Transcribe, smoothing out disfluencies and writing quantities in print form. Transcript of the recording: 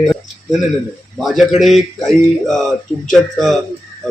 नाही नाही नाही नाही. माझ्याकडे काही तुमच्याच.